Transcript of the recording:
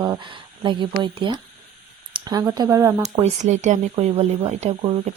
লাগিব এতিয়া। আগতে বাৰু আমাক কৰিছিলে, এতিয়া আমি কৰিব লাগিব। এতিয়া গৰুকেইটা।